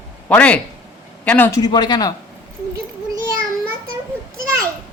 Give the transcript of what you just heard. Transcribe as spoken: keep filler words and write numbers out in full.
পরে কেন চুড়ি পরে কেন? চুড়ি পুলি আমার তো ঘুরতে যাই।